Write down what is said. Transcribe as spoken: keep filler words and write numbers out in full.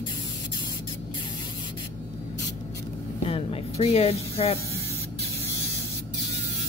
And my free edge prep.